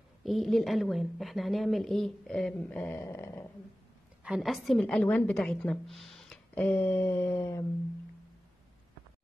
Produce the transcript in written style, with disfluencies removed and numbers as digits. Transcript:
إيه للالوان. إحنا هنعمل إيه؟ هنقسم الألوان بتاعتنا.